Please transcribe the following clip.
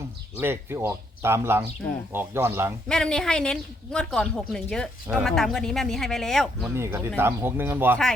เลขที่ออกตามหลัง ออกย้อนหลัง แม่น้ำนี้ให้เน้นงวดก่อน61เยอะก็มาตามงวดนี้แม่น้ำนี้ให้ไว้แล้ว วันนี้ก็ติดตาม61กันบ่ ใช่